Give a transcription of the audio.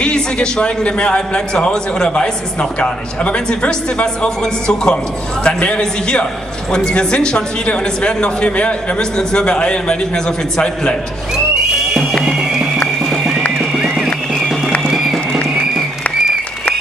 Riesige schweigende Mehrheit bleibt zu Hause oder weiß es noch gar nicht. Aber wenn sie wüsste, was auf uns zukommt, dann wäre sie hier. Und wir sind schon viele und es werden noch viel mehr. Wir müssen uns nur beeilen, weil nicht mehr so viel Zeit bleibt.